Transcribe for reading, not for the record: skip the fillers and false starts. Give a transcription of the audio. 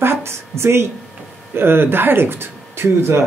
But they direct to the